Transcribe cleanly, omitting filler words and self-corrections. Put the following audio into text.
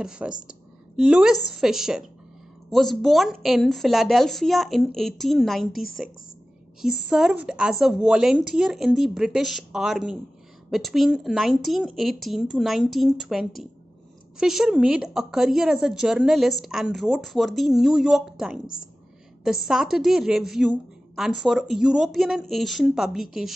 First. Louis Fisher was born in Philadelphia in 1896. He served as a volunteer in the British Army between 1918 to 1920. Fisher made a career as a journalist and wrote for the New York Times, the Saturday Review, and for European and Asian publications.